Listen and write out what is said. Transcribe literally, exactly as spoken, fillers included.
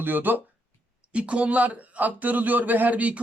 İkonlar aktarılıyor ve her bir ikon